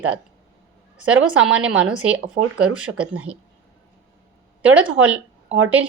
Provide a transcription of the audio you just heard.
सर्वसामान्य माणूस हे अफोर्ड करू शकत नाही. तेवढ्यात हॉटेल.